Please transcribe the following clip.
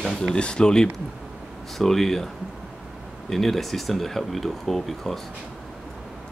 It's slowly, slowly, you need a system to help you to hold because.